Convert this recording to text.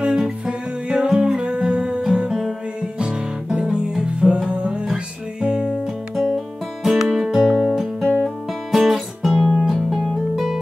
Through your memories when you fall asleep.